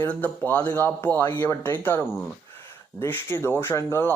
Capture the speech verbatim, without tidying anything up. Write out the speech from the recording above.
இருந்து பாதுகாப்பு ஆகியவற்றை தரும். திஷ்டி தோஷங்கள்.